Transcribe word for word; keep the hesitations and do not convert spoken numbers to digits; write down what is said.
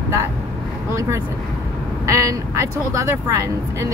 That only person. And I've told other friends, and